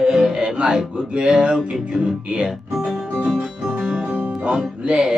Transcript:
My good girl, can't you hear? Don't let.